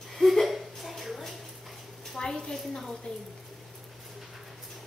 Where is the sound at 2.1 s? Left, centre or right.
Centre.